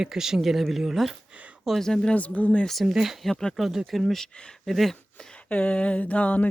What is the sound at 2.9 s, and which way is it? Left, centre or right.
Speech, centre.